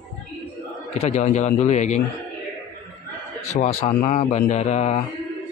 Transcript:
Kita jalan-jalan dulu ya, geng. Suasana bandara.